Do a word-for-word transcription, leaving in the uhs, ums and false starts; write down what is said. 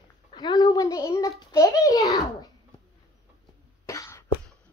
I don't know when to end the video.